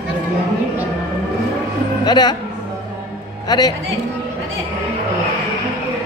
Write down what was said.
Dadah. Adek.